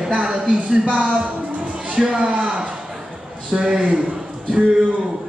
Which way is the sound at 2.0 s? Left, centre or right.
Right.